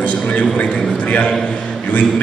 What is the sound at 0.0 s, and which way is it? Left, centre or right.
A man's voice, left.